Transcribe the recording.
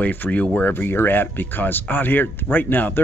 For you wherever you're at, because out here right now,